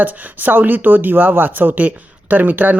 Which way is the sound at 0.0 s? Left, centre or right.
Right.